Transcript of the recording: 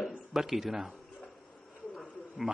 Bất kỳ thứ nào mà.